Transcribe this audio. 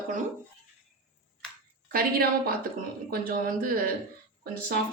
இருக்கணும். கருகிராமல் பார்த்துக்கணும். கொஞ்சம் வந்து கொஞ்சம் சாஃப்ட்.